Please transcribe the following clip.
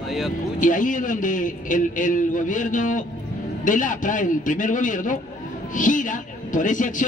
Y ahí es donde el gobierno del APRA, el primer gobierno, gira por ese acción.